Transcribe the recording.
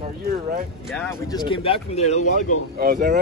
Our year, right? Yeah, we just came back from there a little while ago. Oh, is that right?